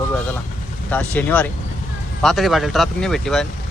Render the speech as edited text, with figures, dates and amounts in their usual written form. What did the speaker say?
बघूया चला. तर आज शनिवार आहे, पाथर्डी फाट्याला ट्रॅफिक नाही भेटली पाहिजे.